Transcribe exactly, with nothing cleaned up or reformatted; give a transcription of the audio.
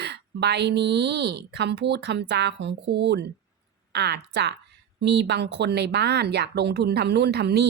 ใบนี้คำพูดคำจาของคุณ อาจจะมีบางคนในบ้านอยากลงทุนทำนู่นทำนี่